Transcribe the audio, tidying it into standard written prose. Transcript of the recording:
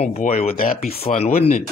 Oh boy, would that be fun, wouldn't it?